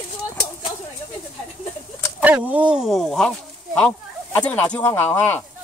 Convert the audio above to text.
说从高雄人又变成台南人。哦，好，好，啊，这个拿去放好哈。